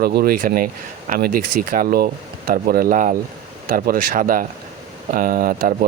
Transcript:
গরু এখানে আমি দেখছি কালো, তারপরে লাল, তারপরে সাদা, তারপর।